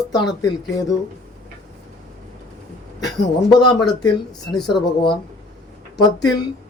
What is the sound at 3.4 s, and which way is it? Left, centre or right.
A man's voice, centre.